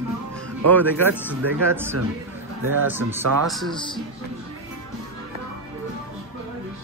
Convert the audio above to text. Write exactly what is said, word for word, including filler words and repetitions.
Oh, they got some, they got some, they got some sauces.